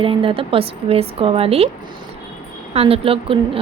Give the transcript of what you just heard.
అయిన తర్వాత పసుపు వేసుకోవాలి. అందులో.